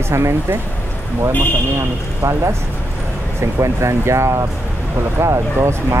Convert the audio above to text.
Precisamente, como vemos también a mis espaldas, se encuentran ya colocadas dos